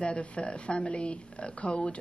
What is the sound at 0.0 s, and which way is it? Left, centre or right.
A woman's voice, left.